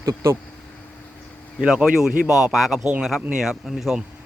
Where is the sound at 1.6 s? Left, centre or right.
Centre.